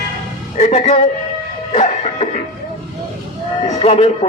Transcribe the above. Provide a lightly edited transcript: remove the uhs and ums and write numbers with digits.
এটাকে ইসলামের।